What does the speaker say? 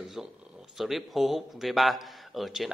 Sử dụng script Hook V3 ở trên.